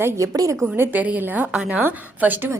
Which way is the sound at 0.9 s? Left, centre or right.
Right.